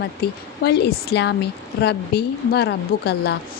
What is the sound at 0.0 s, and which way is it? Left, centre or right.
Speech, left.